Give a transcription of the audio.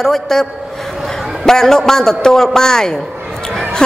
រួចទៅប្រេតនោះបានទទួលបាយ។